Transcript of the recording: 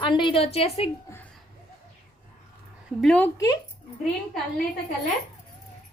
And ఇది వచ్చేసి బ్లూకి గ్రీన్ కల్నేత కలర్.